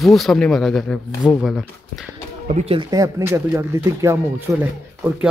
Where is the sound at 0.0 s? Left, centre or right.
Centre.